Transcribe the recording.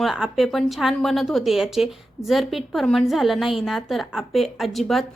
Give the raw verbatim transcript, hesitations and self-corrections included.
आप्पे पण छान बनत होते याचे. जर पीठ फर्मंट झालं नाही ना तर आप्पे अजिबात.